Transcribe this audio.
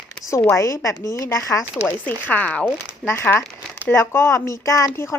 สวยแบบนี้นะคะ สวยสีขาวนะคะ แล้วก็มีก้านที่ค่อน